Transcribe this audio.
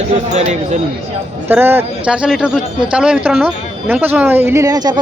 दिवस झाले जणून. तर 4-4 लिटर दूध चालू आहे मित्रांनो. नेमकंच इलेली आहे ना 4-5.